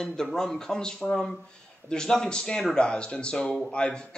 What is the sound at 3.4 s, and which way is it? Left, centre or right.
Speech, centre.